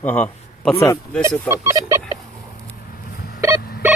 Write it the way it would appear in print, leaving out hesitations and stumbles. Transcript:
Ага. По центру. Вона десь отак ось.